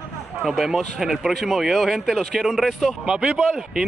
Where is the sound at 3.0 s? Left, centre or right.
Centre.